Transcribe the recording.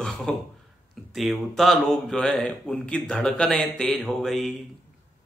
तो देवता लोग जो है उनकी धड़कनें तेज हो गई।